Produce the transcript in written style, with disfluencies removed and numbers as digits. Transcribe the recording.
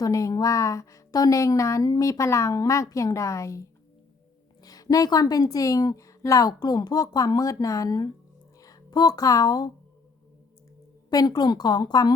ตนเองว่าตนเองนั้นมีพลังมากเพียงใด ในความเป็นจริงเหล่ากลุ่มพวกความมืดนั้น พวกเขา เป็นกลุ่มของความ